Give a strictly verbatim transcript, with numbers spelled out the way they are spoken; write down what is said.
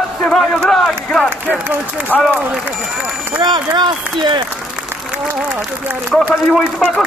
Grazie Mario Draghi, grazie. Allora, Grazie. Oh, cosa gli vuoi? Ma cosa